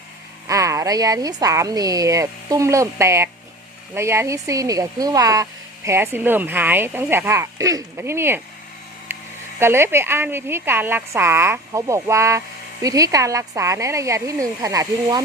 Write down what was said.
ระยะที่ 3 นี่ตุ่มเริ่มแตก ระยะที่ 4 นี่ก็คือว่าแผลสิเริ่มหายจั่งซี้ค่ะ บัดทีนี้ก็เลยไปอ่านวิธีการรักษา เขาบอกว่าวิธีการรักษาในระยะที่ 1 ขณะที่งัว